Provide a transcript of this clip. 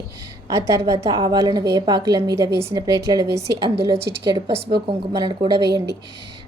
ఆ తర్వాత ఆవాలను వేపాకుల మీద వేసిన ప్లేట్లలో వేసి అందులో చిటికెడు పసుపు కుంకుమలను కూడా వేయండి.